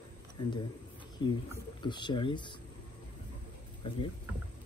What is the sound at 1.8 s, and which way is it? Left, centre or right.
Speech, centre.